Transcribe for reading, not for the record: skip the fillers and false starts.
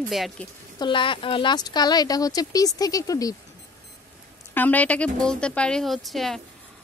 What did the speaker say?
আর কি। তো last colour, এটা হচ্ছে পিস থেকে একটু ডিপ, আমরা এটাকে বলতে পারি হচ্ছে।